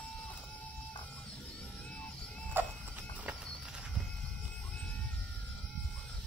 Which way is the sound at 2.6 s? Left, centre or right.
Right.